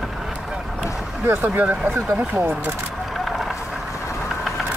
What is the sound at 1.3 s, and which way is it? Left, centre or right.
Speech, right.